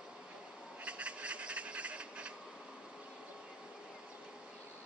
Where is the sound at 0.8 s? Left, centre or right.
Right.